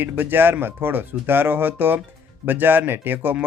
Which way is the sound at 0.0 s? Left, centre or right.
Right.